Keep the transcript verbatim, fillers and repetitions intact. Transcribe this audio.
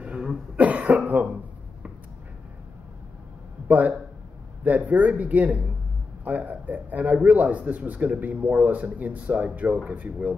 Mm-hmm. um, but that very beginning, I, and I realized this was gonna be more or less an inside joke, if you will,